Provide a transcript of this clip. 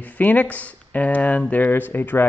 Phoenix, and there's a dragon.